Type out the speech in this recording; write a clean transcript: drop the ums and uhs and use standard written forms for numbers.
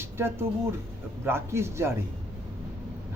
তবু রাখিস যারে।